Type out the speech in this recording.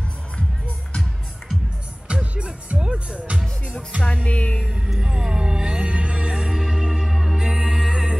Oh, she looks gorgeous. She looks stunning. Aww.